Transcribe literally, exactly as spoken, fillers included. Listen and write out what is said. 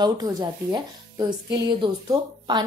Out हो जाती है। तो इसके लिए दोस्तों पानी।